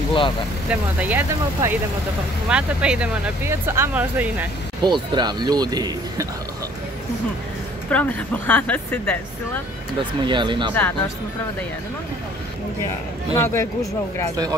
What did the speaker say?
Gladan. Idemo da jedemo, pa idemo do bankomata, pa idemo na pijacu, a možda i ne. Pozdrav, ljudi! Promena plana se desila. Da smo jeli napokon. Da, došli smo prvo da jedemo. Ja. Mnogo je gužva u gradu.